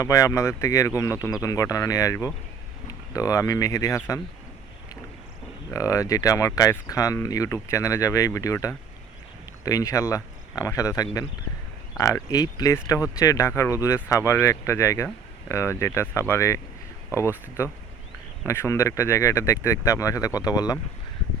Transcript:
ভাই আপনাদের থেকে এরকম নতুন নতুন ঘটনা নিয়ে আসবো। তো আমি মেহেদী হাসান, যেটা আমার কায়েস খান ইউটিউব চ্যানেলে যাবে এই ভিডিওটা। তো ইনশাল্লাহ আমার সাথে থাকবেন। আর এই প্লেসটা হচ্ছে ঢাকার অদূরে সাভারের একটা জায়গা, যেটা সাভারে অবস্থিত। অনেক সুন্দর একটা জায়গা। এটা দেখতে দেখতে আপনার সাথে কথা বললাম।